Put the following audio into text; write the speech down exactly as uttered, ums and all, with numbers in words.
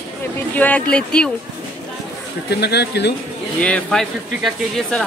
ये वीडियो एक लेती हूँ। कितना का है किलो? ये फाइव फिफ्टी का केजी है सर।